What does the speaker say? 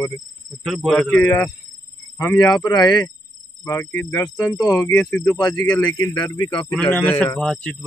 बाकी यार हम यहाँ पर आए, बाकी दर्शन तो हो गए सिद्धू पाजी के, लेकिन डर भी काफी ज्यादा है। बातचीत।